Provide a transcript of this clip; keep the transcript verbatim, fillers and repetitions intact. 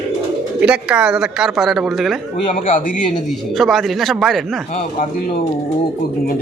এটা কার দাদা, কার পায়রাটা বলতে গেলে? ওই আমাকে আদিলই এনে দিয়েছিল। সব আদিলি না, সব বাইরের না? হ্যাঁ, আদিল ও ও।